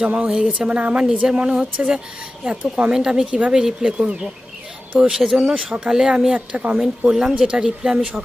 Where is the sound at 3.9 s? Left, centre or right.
Right.